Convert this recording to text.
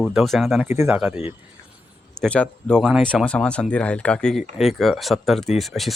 उद्धव सेना त्यांना किती जागा देईल? त्याच्यात दोघांनाही समसमान संधी राहील का, की एक 70-30 अशी?